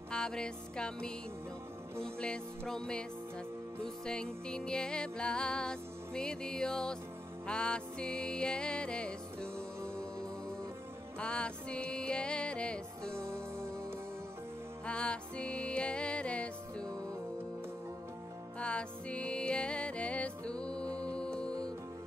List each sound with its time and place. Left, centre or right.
0.1 s music: centre
2.1 s music: centre
11.1 s music: centre
13.1 s music: right
14.9 s music: centre
18.6 s music: centre